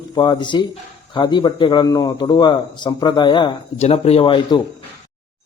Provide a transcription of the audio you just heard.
ಉತ್ಪಾದಿಸಿ ಖಾದಿ ಬಟ್ಟೆಗಳನ್ನು ತೊಡುವ ಸಂಪ್ರದಾಯ ಜನಪ್ರಿಯವಾಯಿತು.